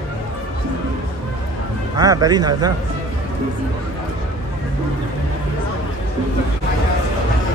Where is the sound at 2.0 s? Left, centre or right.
Centre.